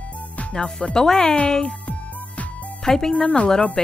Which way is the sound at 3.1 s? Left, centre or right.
Left.